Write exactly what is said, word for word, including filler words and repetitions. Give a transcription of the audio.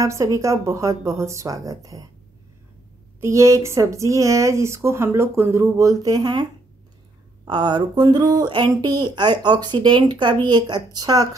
आप सभी का बहुत बहुत स्वागत है। तो ये एक सब्जी है जिसको हम लोग कुंदरू बोलते हैं और कुंदरू एंटी ऑक्सीडेंट का भी एक अच्छा।